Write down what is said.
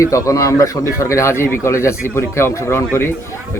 তখনও আমরা সন্দ্বীপ সরকারি হাজী কলেজে এসএসসি পরীক্ষায় অংশগ্রহণ করি।